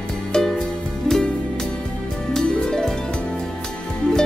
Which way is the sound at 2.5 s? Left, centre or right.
Centre.